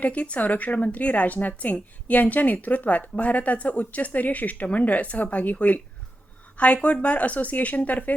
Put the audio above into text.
बैठकीत संरक्षण मंत्री राजनाथ सिंग यांच्या नेतृत्वात भारताचं उच्चस्तरीय शिष्टमंडळ सहभागी होईल. High court bar असोसिएशनतर्फे.